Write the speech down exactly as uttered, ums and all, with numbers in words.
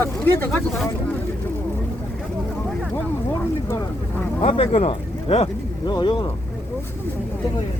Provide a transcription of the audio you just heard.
두 개 더 가져가. 앞에 거는? 예? 요거, 요거는.